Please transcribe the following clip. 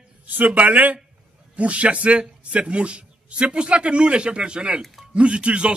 Ce balai pour chasser cette mouche. C'est pour cela que nous, les chefs traditionnels, nous utilisons.